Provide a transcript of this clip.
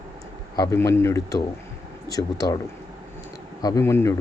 అభిమన్యుడితో చెబుతాడు. అభిమన్యుడు.